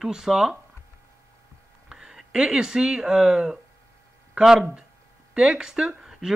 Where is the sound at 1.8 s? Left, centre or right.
Centre.